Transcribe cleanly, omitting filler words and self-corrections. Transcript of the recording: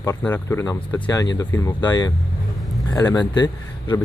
Partnera, który nam specjalnie do filmów daje elementy, żeby